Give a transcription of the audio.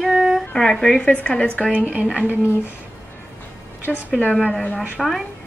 Here. Alright, very first color is going in underneath, just below my lower lash line.